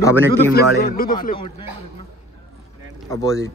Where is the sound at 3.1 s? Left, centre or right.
Centre.